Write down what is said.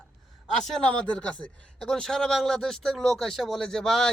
আসেন আমাদের কাছে। এখন সারা বাংলাদেশ থেকে লোক এসে বলে যে ভাই।